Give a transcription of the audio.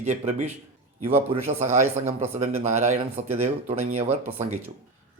J Prabeesh, യുവ പുരുഷ സഹായ സംഘം പ്രസിഡന്റ് നാരായണൻ സത്യദേവ് തുടങ്ങിയവർ പ്രസംഗിച്ചു.